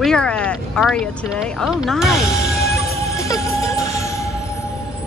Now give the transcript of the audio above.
We are at Aria today. Oh, nice.